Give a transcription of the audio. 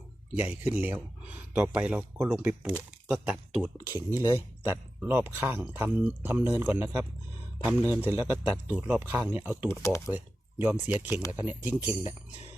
ใหญ่ขึ้นแล้ว ต่อไปเราก็ลงไปปลูกก็ตัดตูดเข่งนี้เลย ตัดรอบข้างทำเนินก่อนนะครับ ทำเนินเสร็จแล้วก็ตัดตูดรอบข้างเนี่ยเอาตูดออกเลย ยอมเสียเข่งแล้วครับเนี่ยทิ้งเข่งเนี่ย